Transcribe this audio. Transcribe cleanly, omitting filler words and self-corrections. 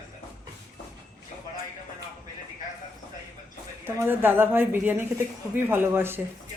তোমাদের দাদাভাই বিরিয়ানি খেতে খুবই ভালোবাসে।